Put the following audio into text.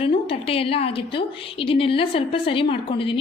ತಟ್ಟೆ ಎಲ್ಲ ಆಗಿತ್ತು. ಇದನ್ನೆಲ್ಲ ಸ್ವಲ್ಪ ಸರಿ ಮಾಡ್ಕೊಂಡಿದ್ದೀನಿ.